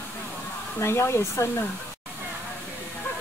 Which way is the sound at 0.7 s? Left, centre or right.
Left.